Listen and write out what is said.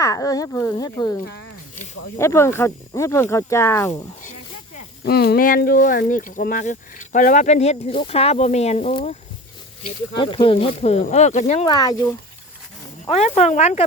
เออเฮ็ดเพิงเฮ็ดเพิง เฮ็ดเพิงเขาเฮ็ดเพิงเขาเจ้า แมนอยู่อันนี้เขาก็มักอยู่คอยแล้วว่าเป็นเฮ็ดลูกค้าบ่แมนโอ้ย เฮ็ดเพิงเฮ็ดเพิงเออก็ยังว่าอยู่ อ๋อเฮ็ดเพิงหวานก็